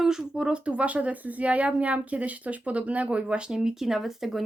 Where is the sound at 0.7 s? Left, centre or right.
Right.